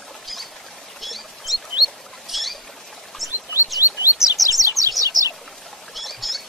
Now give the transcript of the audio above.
(no speech)